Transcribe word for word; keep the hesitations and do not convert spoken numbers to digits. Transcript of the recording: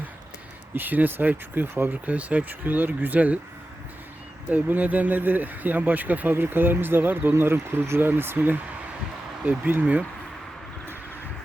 İşine sahip çıkıyor, fabrikaya sahip çıkıyorlar. Güzel. E, bu nedenle de yani başka fabrikalarımız da vardı. Onların kurucuların ismini e, bilmiyorum.